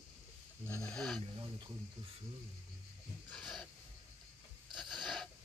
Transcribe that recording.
Le nouveau, il a l'air d'être un peu feu.